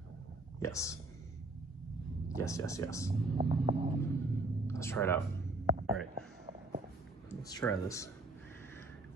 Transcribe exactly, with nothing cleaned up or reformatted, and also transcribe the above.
Yes. Yes, yes, yes. Let's try it out. All right, let's try this.